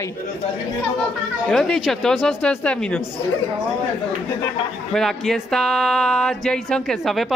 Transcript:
Hemos dicho todos esos tres términos. Bueno, aquí está Jason, que está preparando.